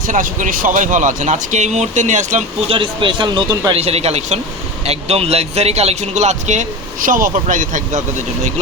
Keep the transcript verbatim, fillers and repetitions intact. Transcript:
আশা করি সবাই ভালো আছেন। আজকে এই মুহূর্তে নিয়ে আসলাম পূজার স্পেশাল নতুন প্যারিসারি কালেকশন, একদম লাক্সারি কালেকশনগুলো আজকে সব অফার প্রাইসে থাকবে আপনাদের জন্য। এগুলো।